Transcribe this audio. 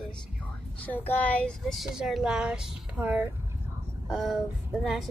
So guys, this is our last part of the Mass.